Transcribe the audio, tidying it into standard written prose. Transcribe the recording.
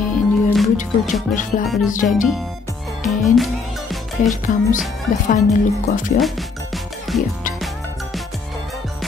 And your beautiful chocolate flower is ready. And here comes the final look of your gift.